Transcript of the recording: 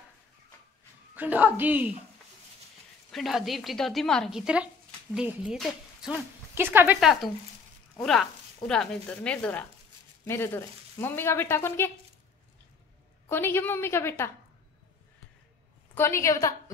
खंडा दी, खंडा दी, तेरी दादी मारेगी तेरे। देख लिए ते। सुन, किसका बेटा तू? उरा, उरा, मेरे धोरै, मेरे धोरै, मेरे धोरै। मम्मी का बेटा कोनी के? कोनी के मम्मी का बेटा? कोनी के बता?